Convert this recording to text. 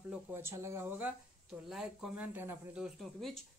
आप लोग को अच्छा लगा होगा तो like, comment and अपने दोस्तों के बीच।